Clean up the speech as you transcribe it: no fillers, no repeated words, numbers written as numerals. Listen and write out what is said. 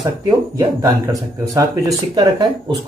सकते हो या दान कर सकते हो। साथ में जो सिक्का रखा है उसको।